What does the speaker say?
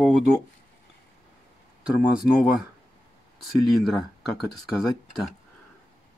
Поводу тормозного цилиндра. Как это сказать-то?